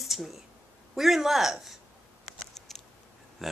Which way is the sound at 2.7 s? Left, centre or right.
Centre.